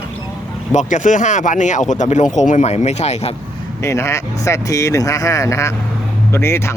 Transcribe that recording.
บอกจะซื้อ 5,000อย่างเงี้ยโอ้โหแต่เป็นลงโครงใหม่ๆไม่ใช่ครับ นี่นะฮะ ZT 155นะฮะ ตัวนี้ถัง